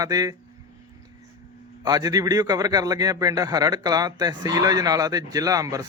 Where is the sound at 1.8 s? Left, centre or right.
Centre.